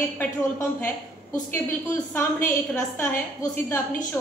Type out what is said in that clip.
एक petrol pump है, उसके बिल्कुल सामने एक रास्ता है, वो सीधा अपनी शॉप।